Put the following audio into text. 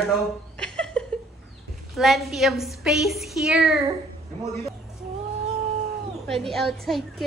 Plenty of space here. Wow. Pwede outside.